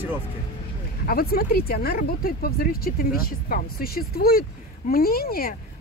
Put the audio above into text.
А вот смотрите, она работает по взрывчатым веществам. Существует мнение,